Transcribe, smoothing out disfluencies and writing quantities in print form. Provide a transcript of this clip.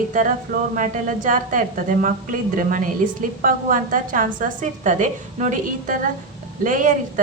ಈ ಥರ floor mat ಎಲ್ಲ ಜಾರ್ತಾ ಇರ್ತದೆ. ಮಕ್ಕಳಿದ್ರೆ ಮನೆಯಲ್ಲಿ ಸ್ಲಿಪ್ ಆಗುವಂಥ ಚಾನ್ಸಸ್ ಇರ್ತದೆ. ನೋಡಿ, ಈ ಥರ ಲೇಯರ್ ಇರ್ತದೆ.